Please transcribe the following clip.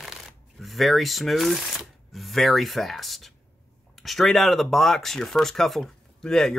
Very smooth, very fast. Straight out of the box, your first couple.